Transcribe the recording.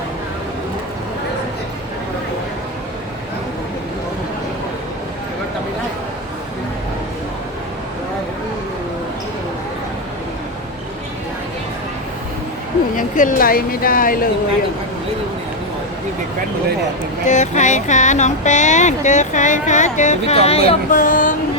หนูยังขึ้นไลน์ไม่ได้เลยอะ เด็กแว้นหมดเลยเนี่ย เจอใครคะน้องแป้ง เจอใครคะ เจอใคร เบิง